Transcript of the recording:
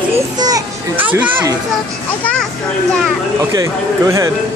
It's sushi. I got some that. Okay, go ahead.